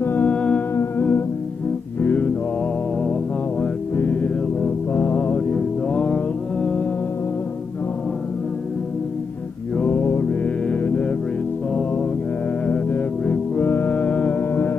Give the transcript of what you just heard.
You know how I feel about you, darling. You're in every song and every prayer.